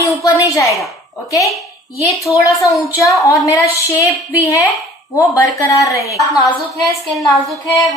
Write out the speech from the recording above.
ऊपर नहीं जाएगा। ओके, ये थोड़ा सा ऊंचा और मेरा शेप भी है वो बरकरार रहेगा। नाजुक है, स्किन नाजुक है।